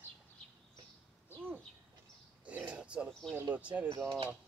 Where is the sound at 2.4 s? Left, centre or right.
Right.